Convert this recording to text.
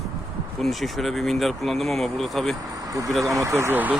Bunun için şöyle bir minder kullandım ama burada tabi bu biraz amatörce oldu.